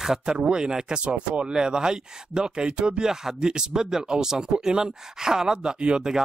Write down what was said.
Khatar weyn ay kasoo fool leedahay dalka Itoobiya haddii isbeddel uusan ku iman xaaladda iyo.